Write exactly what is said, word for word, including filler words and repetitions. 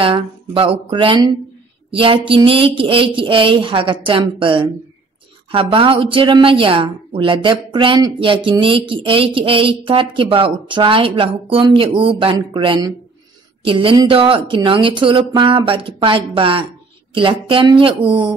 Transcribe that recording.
Ba ukren ya kine ki ei ki ei haga temple. Haba u Jeremiah ula dep kren ya kine ki ei ki ei kat ki ba utrai ula hukum ya u ban kren. Ki lindo ki nongi thulupa bat ki paj ba ki la kem ya u.